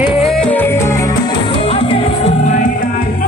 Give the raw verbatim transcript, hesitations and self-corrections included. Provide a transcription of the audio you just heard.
ไม่ได้.